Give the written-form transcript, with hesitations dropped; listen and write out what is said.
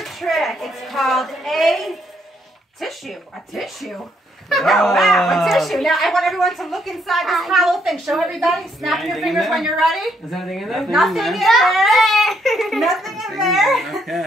Trick. It's called a tissue. A tissue. Oh, wow, a tissue. Now I want everyone to look inside this hollow thing. Show everybody. Snap your fingers when you're ready. Is anything in there? Nothing in there. Nothing in there. Okay.